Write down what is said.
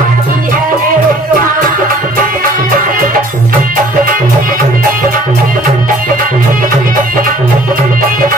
है।